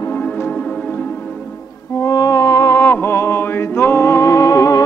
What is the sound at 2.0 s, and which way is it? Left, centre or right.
Music, left.